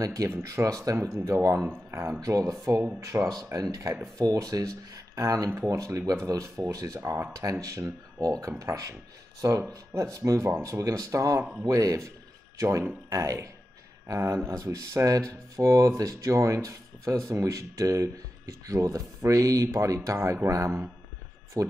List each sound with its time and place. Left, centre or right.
0.0 s speech: right
2.2 s speech: right
4.0 s speech: right